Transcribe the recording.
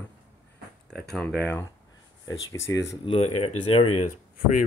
That come down. As you can see, this area is pretty